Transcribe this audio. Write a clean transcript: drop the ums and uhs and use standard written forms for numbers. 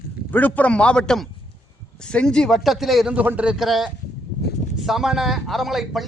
விழுப்புரம் மாவட்டம் செஞ்சி வட்டத்திலே இருந்து கொண்டிருக்கிற சமண அறமலை பள்ளி.